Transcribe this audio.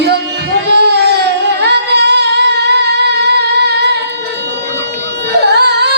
অক্ষরে।